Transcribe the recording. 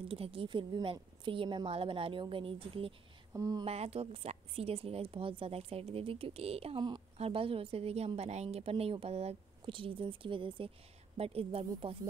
थकी थकी, फिर भी ये मैं माला बना रही हूँ गणेश जी के लिए। मैं तो सीरियसली गाइस बहुत ज़्यादा एक्साइटेड थी, क्योंकि हम हर बार सोचते थे कि हम बनाएंगे पर नहीं हो पाता था कुछ रीजंस की वजह से, बट इस बार वो पॉसिबल।